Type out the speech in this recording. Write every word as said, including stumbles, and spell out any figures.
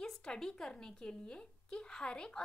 ये स्टडी करने के लिए कि हर एक।